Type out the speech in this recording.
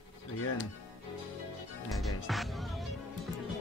So yun. Yeah guys.